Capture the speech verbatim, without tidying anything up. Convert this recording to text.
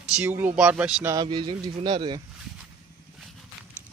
Tube लबार बायदिसिना बेजों दिहुनो आरो।